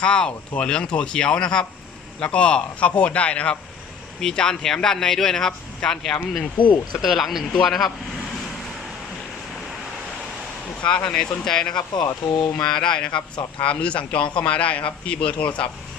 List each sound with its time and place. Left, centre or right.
0.0 s a man's voice: centre
6.9 s speech: centre
10.8 s a man's voice: centre